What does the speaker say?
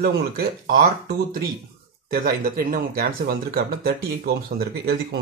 உங்களுக்கு R23 தெரியுதா? இந்த இடத்துல என்ன உங்களுக்கு ஆன்சர் வந்திருக்கு அப்படின்னா 38 ஓம்ஸ் வந்திருக்கு. எழுதிக்கோங்க.